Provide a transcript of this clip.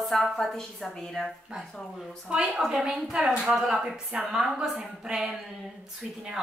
Fateci sapere. Vai. Sono curiosa. Poi ovviamente abbiamo provato la Pepsi al mango, sempre sui Teen.